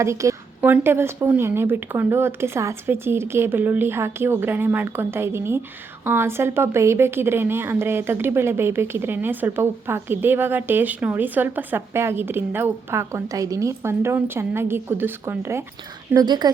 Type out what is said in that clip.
ಅದಕ್ಕೆ 1 table spoon ಎಣ್ಣೆ ಬಿಟ್ಕೊಂಡು ಅದಕ್ಕೆ ಸಾಸಿವೆ, ಜೀರಿಗೆ, ಬೆಳ್ಳುಳ್ಳಿ ಹಾಕಿ ಒಗ್ಗರಣೆ ಮಾಡ್ಕೊತಾ ಇದ್ದೀನಿ. ಸ್ವಲ್ಪ ಬೇಯಬೇಕಿದ್ರೇ, ಅಂದರೆ ತೊಗರಿಬೇಳೆ ಬೇಯಬೇಕಿದ್ರೇ ಸ್ವಲ್ಪ ಉಪ್ಪು ಹಾಕಿದ್ದೆ. ಇವಾಗ ಟೇಸ್ಟ್ ನೋಡಿ ಸ್ವಲ್ಪ ಸಪ್ಪೆ ಆಗಿದ್ದರಿಂದ ಉಪ್ಪು ಹಾಕ್ಕೊತಾ ಇದ್ದೀನಿ. ಒಂದು ರೌಂಡ್ ಚೆನ್ನಾಗಿ ಕುದಿಸ್ಕೊಂಡ್ರೆ ನುಗ್ಗೆಕಾಯಿ.